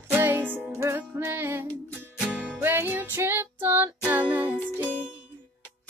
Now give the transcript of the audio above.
Place in Brooklyn where you tripped on LSD.